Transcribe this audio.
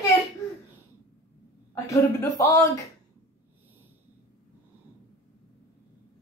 I got him in a funk.